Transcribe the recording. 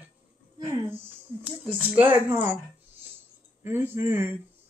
It's good, huh? Mm-hmm.